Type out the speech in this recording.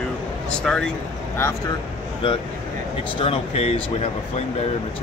Starting after the external case, we have a flame barrier material.